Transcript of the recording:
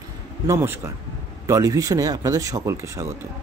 নমস্কার, টলিভিশনে আপনাদের সকলকে স্বাগত।